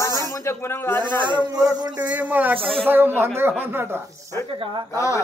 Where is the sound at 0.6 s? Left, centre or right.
Left.